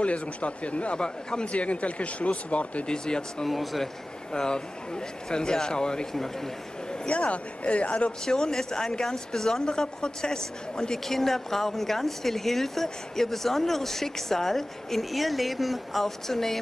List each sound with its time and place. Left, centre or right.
0.0 s speech: left
0.9 s a man's voice: left
1.5 s speech: left
2.9 s a man's voice: left
3.4 s speech: centre
4.3 s a man's voice: centre
7.1 s speech: left
8.3 s speech: centre